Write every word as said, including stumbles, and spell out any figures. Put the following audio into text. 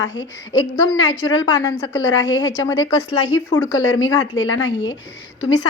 आहे. एकदम नॅचरल पानांचा कलर आहे. ह्याच्यामध्ये कसलाही फूड कलर मी घातलेला नाही आहे. तुम्ही.